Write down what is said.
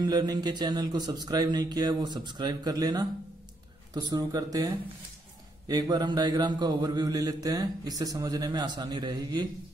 Learning के channel को subscribe नहीं किया है वो सब्सक्राइब कर लेना। तो शुरू करते हैं। एक बार हम डायग्राम का ओवरव्यू ले लेते हैं, इससे समझने में आसानी रहेगी।